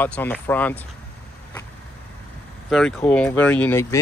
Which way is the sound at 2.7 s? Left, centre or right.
Centre.